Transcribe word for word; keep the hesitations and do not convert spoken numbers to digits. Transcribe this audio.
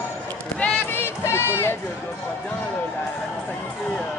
Vérité. Ses collègues voient bien la, la mentalité.